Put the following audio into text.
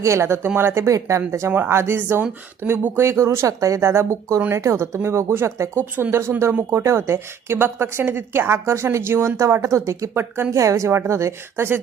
गेला तर तुम्हाला ते भेटणार नाही. त्याच्यामुळे आधीच जाऊन तुम्ही बुकही करू शकता. ते दादा बुक करूनही ठेवतात. तुम्ही बघू शकता, खूप सुंदर सुंदर मुखवटे होते की बघता क्षणी तितके आकर्षण जिवंत वाटत होते की पटकन घ्यावेसे वाटत होते. तसेच.